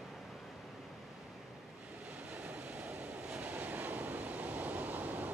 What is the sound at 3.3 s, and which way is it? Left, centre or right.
Waves, right.